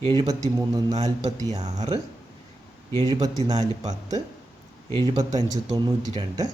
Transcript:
7346, 7410, 7592.